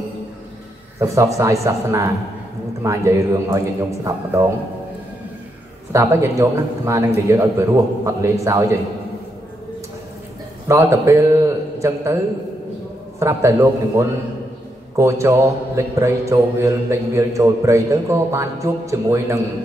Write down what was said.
ទៅផ្សព្វផ្សាយសាសនា។ អាត្មានិយាយរឿងឲ្យញាតិញោមស្ដាប់ម្ដង ស្ដាប់ហើយញាតិញោមណា អាត្មានឹងនិយាយឲ្យព្រោះអត់លេងសើចទេ។ ដល់ទៅពេលអញ្ចឹងទៅ ស្រាប់តែលោកនិមន្តគោចរលិចព្រៃចូលវាល លិចវាលចូលព្រៃទៅ ក៏បានជួបជាមួយនឹង